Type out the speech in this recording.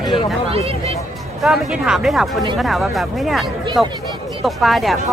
เองนะคะ ก็เมื่อกี้ถามได้ถามคนหนึงก็ถามว่าแบบเฮ้ยเนี่ยตกปลาเนี่ย